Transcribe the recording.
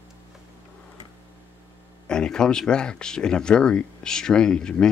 And it comes back in a very strange manner.